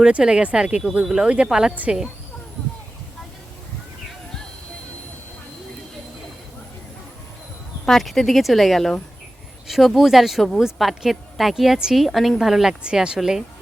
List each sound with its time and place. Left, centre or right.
0.0 s speech: centre
1.7 s speech: right
7.9 s speech: centre